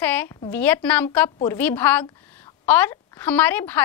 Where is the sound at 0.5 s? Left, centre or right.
Centre.